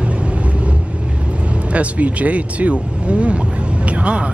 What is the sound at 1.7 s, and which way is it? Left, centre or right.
Speech, right.